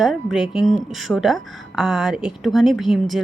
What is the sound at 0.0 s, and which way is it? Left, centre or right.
A woman's voice, centre.